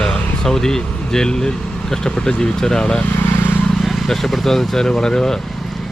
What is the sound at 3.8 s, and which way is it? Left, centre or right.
Speech, centre.